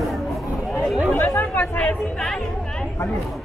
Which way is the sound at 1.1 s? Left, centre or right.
Left.